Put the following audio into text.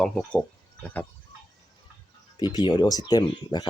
266 นะครับ PP Audio System นะครับ